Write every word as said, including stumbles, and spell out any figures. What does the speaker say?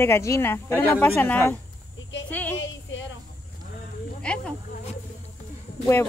De gallina, pero no pasa nada. ¿Y qué, sí. ¿Qué hicieron? Eso. Huevo.